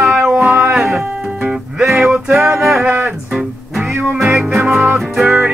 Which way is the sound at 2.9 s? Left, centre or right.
Right.